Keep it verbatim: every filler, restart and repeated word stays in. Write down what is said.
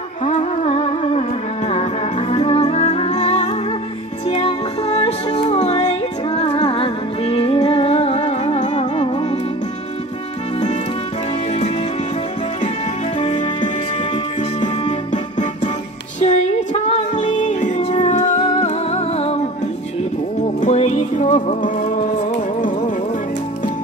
啊，江河水长流。水长流，一去不回头。